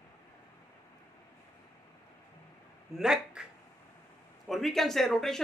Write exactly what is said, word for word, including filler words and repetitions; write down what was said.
Neck, or we can say rotation.